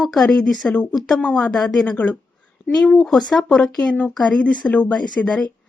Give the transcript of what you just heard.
ಖರೀದಿಸಲು ಉತ್ತಮವಾದ ದಿನಗಳು. ನೀವು ಹೊಸ ಪೊರಕೆಯನ್ನು ಖರೀದಿಸಲು ಬಯಸಿದರೆ.